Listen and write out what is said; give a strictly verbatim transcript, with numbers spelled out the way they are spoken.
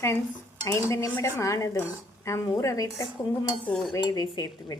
Friends, ஐந்து நிமிடம் ஆனதும் நாம் ஊற வைத்த குங்குமப்பூவை இதை சேர்த்து விட.